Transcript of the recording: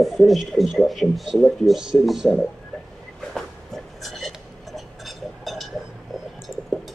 Finished construction, select your city center.